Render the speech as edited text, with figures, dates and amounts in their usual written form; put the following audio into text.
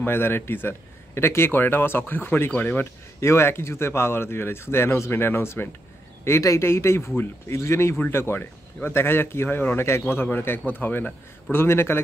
ময়দানের টিজার। এটা কে করে? এটা বাস অক্ষয় কুমারই করে, বাট এও একই জুতোয় পা গলাতে চলেছে, শুধু অ্যানাউন্সমেন্ট অ্যানাউন্সমেন্ট। এইটাই ভুল, এই দুজনেই ভুলটা করে। এবার দেখা যাক কী হয়। ওর অনেকে একমত হবে, অনেকে একমত হবে না। প্রথম দিনে।